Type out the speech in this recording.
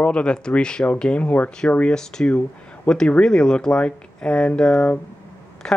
World of the 3-shell game who are curious to what they really look like and kind